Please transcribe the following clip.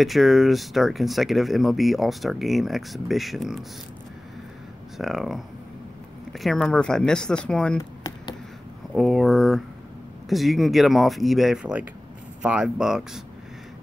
Pitchers start consecutive MLB All-Star Game exhibitions. So I can't remember if I missed this one or because you can get them off eBay for like $5.